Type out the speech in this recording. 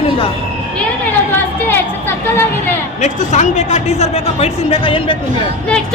ಏನ್ ಹೇಳೋದು, ಅಷ್ಟೇ, ಸಕ್ಕತ್ತಾಗಿದೆ. ನೆಕ್ಸ್ಟ್ ಸಾಂಗ್ ಬೇಕಾ, ಟೀಸರ್ ಬೇಕಾ, ಫೈಟ್ ಸೀನ್ ಬೇಕಾ, ಏನ್ ಬೇಕು ನಿಮಗೆ? ನೆಕ್ಸ್ಟ್.